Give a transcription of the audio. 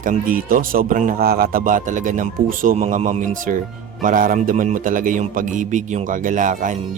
Dito, sobrang nakakataba talaga ng puso, mga ma'am and sir. Mararamdaman mo talaga yung pag-ibig, yung kagalakan.